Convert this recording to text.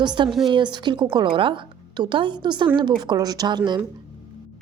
Dostępny jest w kilku kolorach. Tutaj dostępny był w kolorze czarnym.